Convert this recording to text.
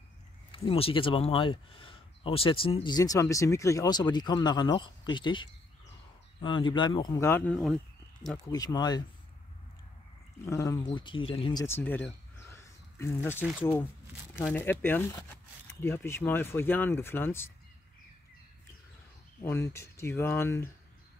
Die muss ich jetzt aber mal aussetzen. Die sehen zwar ein bisschen mickrig aus, aber die kommen nachher noch, richtig. Die bleiben auch im Garten und da gucke ich mal, wo ich die dann hinsetzen werde. Das sind so kleine Erdbeeren, die habe ich mal vor Jahren gepflanzt. Und die waren